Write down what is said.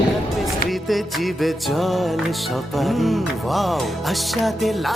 পেস্ট্রিতে জিভে জল সপারি, ওয়াও, আশাতে।